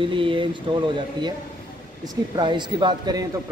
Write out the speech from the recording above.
ये इंस्टॉल हो जाती है। इसकी प्राइस की बात करें तो।